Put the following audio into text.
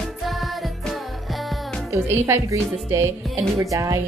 It was 85 degrees this day and we were dying.